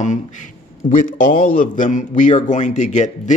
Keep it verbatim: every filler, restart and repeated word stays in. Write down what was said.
With all of them, we are going to get this.